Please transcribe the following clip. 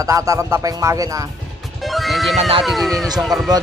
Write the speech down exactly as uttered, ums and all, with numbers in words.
Natataranta pa yung makina. Hindi man natin lilinis yung karburador.